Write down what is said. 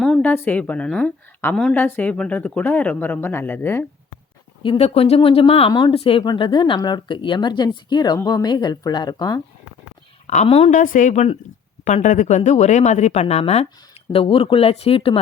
அமௌண்ட்டாக சேவ் பண்ணணும். அமௌண்ட்டாக சேவ் பண்ணுறது கூட ரொம்ப ரொம்ப நல்லது. இந்த கொஞ்சம் கொஞ்சமாக அமௌண்ட்டு சேவ் பண்ணுறது நம்மளோட எமர்ஜென்சிக்கு ரொம்பவுமே ஹெல்ப்ஃபுல்லாக இருக்கும். அமௌண்ட்டாக சேவ் பண்ணுறதுக்கு வந்து ஒரே மாதிரி பண்ணாமல் இந்த ஊருக்குள்ளே சீட்டு.